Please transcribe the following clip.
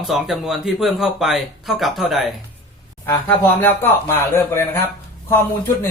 2จำนวนที่เพิ่มเข้าไปเท่ากับเท่าใด อ่ะถ้าพร้อมแล้วก็มาเริ่มกันเลยนะครับ ข้อมูลชุด